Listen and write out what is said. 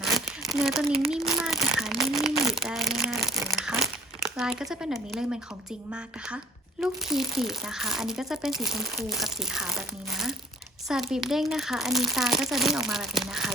เนื้อตัวนี้นิ่มมากนะคะ นิ่มๆบีบได้ง่ายๆแบบนี้นะคะ ลายก็จะเป็นแบบนี้เลยเหมือนของจริงมากนะคะ ลูกพีชบีบนะคะ อันนี้ก็จะเป็นสีชมพูกับสีขาวแบบนี้นะ สัตว์บีบเด้งนะคะ อันนี้ตาก็จะเด้งออกมาแบบนี้นะคะ